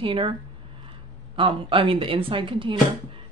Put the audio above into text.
Container. I mean the inside container.